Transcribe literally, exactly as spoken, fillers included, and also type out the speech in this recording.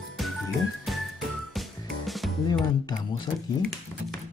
Bien. Levantamos aquí.